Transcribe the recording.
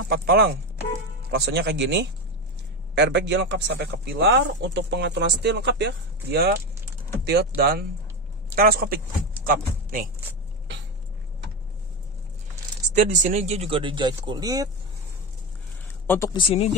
4 palang. Klaksonnya kayak gini. Airbag dia lengkap sampai ke pilar. Untuk pengaturan setir lengkap ya. Dia tilt dan teleskopik lengkap. Nih. Setir di sini dia juga dijahit kulit. Untuk di sini dia